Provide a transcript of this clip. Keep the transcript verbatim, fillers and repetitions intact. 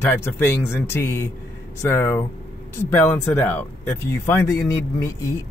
Types of things in tea. So just balance it out. If you find that you need me eat.